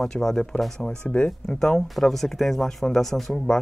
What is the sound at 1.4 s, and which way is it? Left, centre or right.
Speech, centre.